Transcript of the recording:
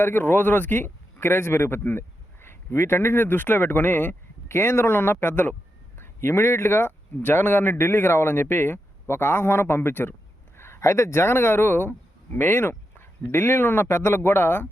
గారికి రోజు రోజుకి క్రేజ్ పెరిగిపోతుంది. వీటన్నిటిని దృష్టిలో పెట్టుకొని కేంద్రంలో ఉన్న పెద్దలు ఇమీడియట్గా జగన్ గారిని ఢిల్లీకి రావాలని చెప్పి ఒక ఆహ్వానం పంపించారు. అయితే జగన్ గారు మెయిన్ ఢిల్లీలో ఉన్న పెద్దలకు కూడా.